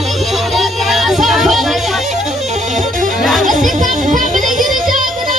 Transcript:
እስቲ።